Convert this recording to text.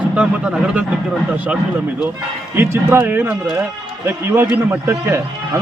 ಸುತ್ತಮುತ್ತ ನಗರದಲ್ಲಿ ತೆಗ್ದಿರೋಂಥ short film ಇದು. ಈ ಚಿತ್ರ ಏನಂದ್ರೆ, ಲೈಕ್ ಇವಾಗಿನ ಮಟ್ಟಕ್ಕೆ.